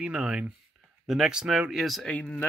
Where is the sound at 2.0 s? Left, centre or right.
Centre.